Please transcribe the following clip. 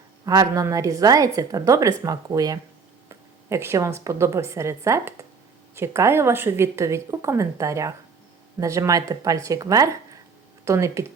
Гарно нарізається та добре смакує. Якщо вам сподобався рецепт, чекаю вашу відповідь у коментарях. Нажимайте пальчик вверх, хто не підписаний.